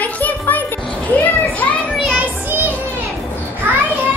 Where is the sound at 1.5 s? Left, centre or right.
Left.